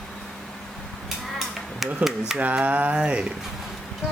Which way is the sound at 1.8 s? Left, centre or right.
Centre.